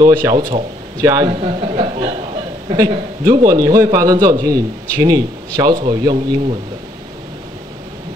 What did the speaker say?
多小丑加鱼。哎，如果你会发生这种情形，请你小丑用英文的。